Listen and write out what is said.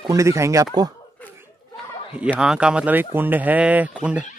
कुंड दिखाएंगे आपको। यहाँ का मतलब एक कुंड है, कुंड।